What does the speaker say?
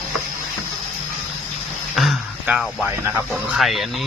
9ใบนะครับผมไข่อันนี้